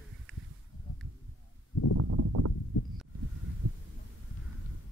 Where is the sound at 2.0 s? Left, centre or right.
Right.